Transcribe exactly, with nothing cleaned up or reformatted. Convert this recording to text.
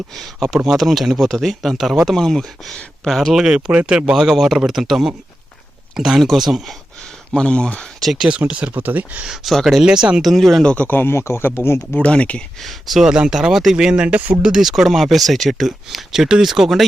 అప్పుడు మాత్రం చనిపోతుంది. దాని తర్వాత మనము ప్యారల్గా ఎప్పుడైతే బాగా వాటర్ పెడుతుంటామో దానికోసం మనము చెక్ చేసుకుంటే సరిపోతుంది. సో అక్కడ వెళ్ళేసి అంత ఉంది చూడండి ఒక కొమ్మ, ఒక బు- బుడానికి. సో దాని తర్వాత ఇవి ఏంటంటే ఫుడ్ తీసుకోవడం ఆపేస్తాయి. చెట్టు చెట్టు తీసుకోకుండా.